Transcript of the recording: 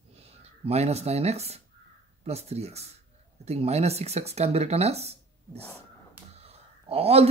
Minus 9x plus 3x. I think minus 6x can be written as this. All.